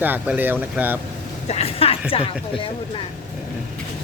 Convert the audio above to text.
จากไปแล้วนะครับ จากไปแล้วคุณน่ะ